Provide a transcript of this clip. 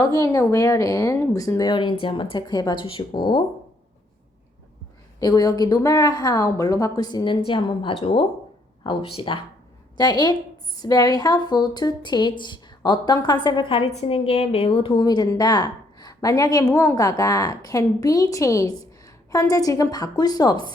여기 있는 where는 무슨 where인지 한번 체크해 봐 주시고 그리고 여기 no matter how 뭘로 바꿀 수 있는지 한번 봐줘. 봐봅시다. 자, it's very helpful to teach. 어떤 컨셉을 가르치는 게 매우 도움이 된다. 만약에 무언가가 can be changed. 현재 지금 바꿀 수 없.